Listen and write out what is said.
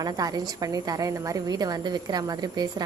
பணத்தை அரேஞ்ச் பண்ணி தரேன், இந்த மாதிரி வீடை வந்து விற்கிற மாதிரி பேசுகிறாங்க.